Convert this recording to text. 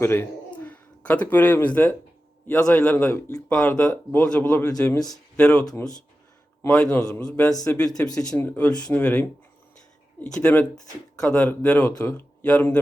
Böreği. Katık böreğimizde yaz aylarında ilkbaharda bolca bulabileceğimiz dereotumuz, maydanozumuz. Ben size bir tepsi için ölçüsünü vereyim. 2 demet kadar dereotu, yarım demet.